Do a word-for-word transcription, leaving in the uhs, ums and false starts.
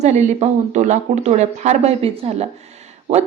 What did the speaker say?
झालेली पाहून तो लाकूड तोड्या फार भयभीत झाला व.